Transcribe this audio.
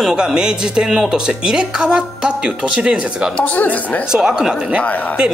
のが明治天皇として入れ替わったっていう都市伝説があるんですよね。都市伝説ね。そう、あくまでね。で、